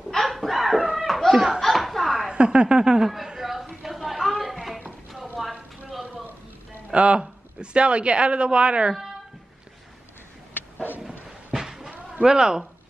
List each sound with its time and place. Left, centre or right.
0.1 s dog: centre
1.0 s laughter: centre
1.3 s laughter: centre
1.6 s laughter: centre
2.3 s speech: right
3.4 s a sound: centre
6.9 s speech: right
11.2 s a sound: centre
12.1 s speech: centre